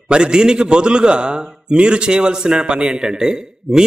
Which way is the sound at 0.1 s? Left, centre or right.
Right.